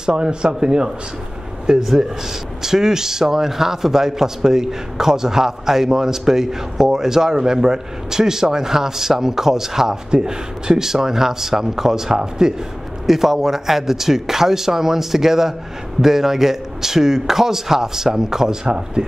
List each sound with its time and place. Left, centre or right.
0.0 s speech: right
1.8 s speech: centre
13.0 s speech: centre